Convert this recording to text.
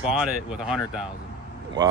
Bought it with 100,000. Wow.